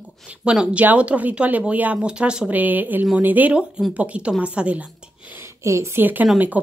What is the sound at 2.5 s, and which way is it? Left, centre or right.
Speech, right.